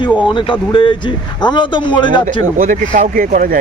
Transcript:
অনেকটা দূরে এসেছি, আমরাও তো মরে যাচ্ছিলাম। ওদেরকে কাউকে করা যায়।